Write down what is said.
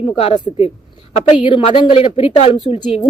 திமுக அரசுக்கு. அப்ப இரு மதங்களிட பிரித்தாளும் சூழ்ச்சி.